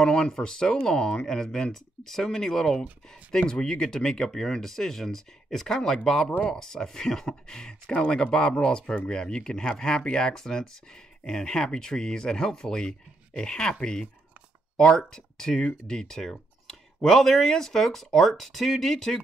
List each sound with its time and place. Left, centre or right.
0.0 s speech: centre